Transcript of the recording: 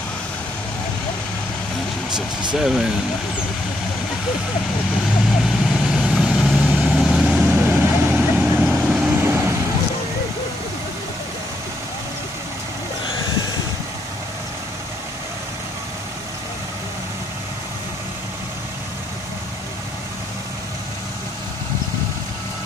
1967.